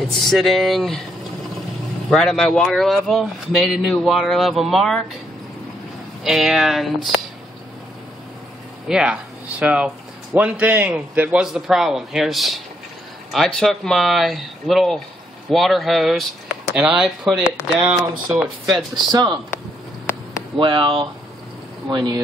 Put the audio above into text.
It's sitting right at my water level. Made a new water level mark. And yeah, so one thing that was the problem, I took my little water hose and I put it down so it fed the sump. Well, when you